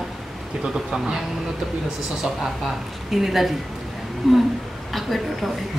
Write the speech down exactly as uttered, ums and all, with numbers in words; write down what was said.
Ditutup sama. Yang menutup itu sesosok apa? Ini tadi. Hmm, aku itu.